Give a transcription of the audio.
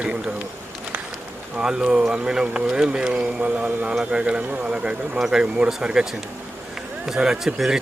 ఉంటారు. వాళ్ళు అమ్మిన భూమి మేము మళ్ళీ వాళ్ళ నాన్న కాడికి, వాళ్ళ కాడికి, మా కాడికి మూడోసారికి వచ్చింది. ఒకసారి వచ్చి.